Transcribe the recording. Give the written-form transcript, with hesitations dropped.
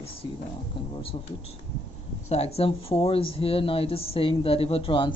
Let's see the converse of it. So axiom 4 is here. Now it is saying that if a